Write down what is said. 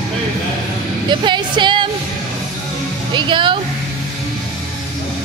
Good pace, Tim. There you go.